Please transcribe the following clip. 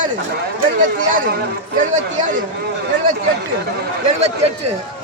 77 77 78 78.